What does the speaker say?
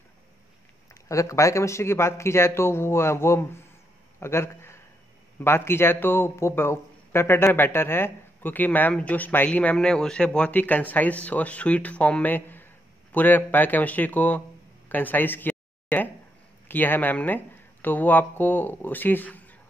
अगर बायोकेमिस्ट्री की बात की जाए तो वो अगर बात की जाए तो वो प्रेपलैडर में बेटर है, क्योंकि मैम जो स्माइली मैम ने उसे बहुत ही कंसाइज और स्वीट फॉर्म में पूरे बायोकेमिस्ट्री को कंसाइज किया है मैम ने, तो वो आपको उसी।